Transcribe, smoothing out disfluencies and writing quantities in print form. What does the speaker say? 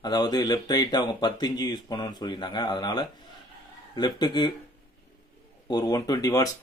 அதாவது left right அவங்க 10 inch use பண்ணணும்னு சொல்லியிருந்தாங்க. அதனால் லெஃப்ட்டுக்கு ஒரு 120 வாட்ஸ்.